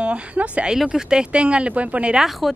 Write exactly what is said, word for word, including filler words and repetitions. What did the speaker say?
No sé, ahí lo que ustedes tengan, le pueden poner ajo.